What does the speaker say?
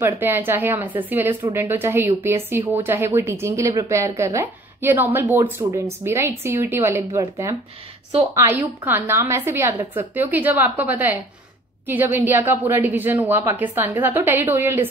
पढ़ते हैं, चाहे हम एसएससी वाले स्टूडेंट हो, चाहे यूपीएससी हो, चाहे कोई टीचिंग के लिए प्रिपेयर कर रहा है, या normal board students भी, राइट, सीयूईटी वाले भी पढ़ते हैं। सो आयूब खान नाम ऐसे भी याद रख सकते हो कि जब आपको पता है कि जब इंडिया का पूरा डिवीजन हुआ पाकिस्तान के साथ, तो टेरिटोरियल